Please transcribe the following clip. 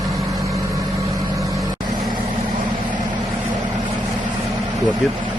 ตรวจยึด